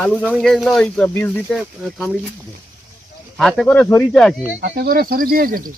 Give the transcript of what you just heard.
আলু জমি গেছিল, ওই বীজ দিতে কামড়ে দিতে হাতে করে সরিতে আছে। হাতে করে সরিয়ে দিয়ে যেতে।